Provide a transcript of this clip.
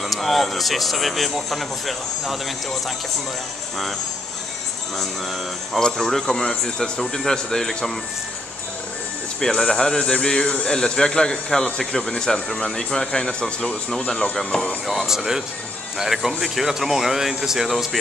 Ja, precis. Så vi blir borta nu på fredag. Det hade vi inte i åtanke från början. Nej. Men ja, vad tror du? Finns det ett stort intresse? Det är ju liksom spelare här, det blir ju LSV har kallat sig klubben i centrum, men ni kan ju nästan sno den loggan då. Ja, absolut. Nej, det kommer bli kul. Jag tror många är intresserade av att spela.